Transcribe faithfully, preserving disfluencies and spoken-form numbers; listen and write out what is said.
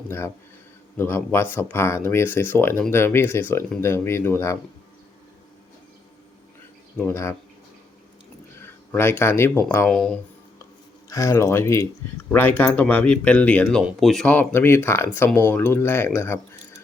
นะครับ ดูครับวัดสะพานนะพี่สวยๆน้ำเดิมพี่สวยๆน้ำเดิมพี่ดูนะครับ ดูนะครับ รายการนี้ผมเอา ห้าร้อยพี่ รายการต่อมาพี่เป็นเหรียญหลวงปู่ชอบนะพี่ฐานสโมรุ่นแรกนะครับ